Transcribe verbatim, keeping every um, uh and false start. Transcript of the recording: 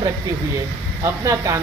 रखते हुए अपना काम।